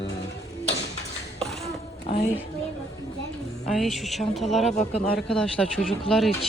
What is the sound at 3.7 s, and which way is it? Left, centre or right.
Speech, centre.